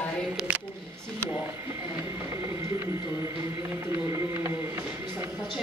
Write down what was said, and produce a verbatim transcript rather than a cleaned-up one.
Per come si può eh, il proprio contributo. Ovviamente lo, lo, lo state facendo.